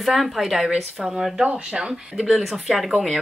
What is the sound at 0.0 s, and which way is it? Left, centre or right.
Speech, centre.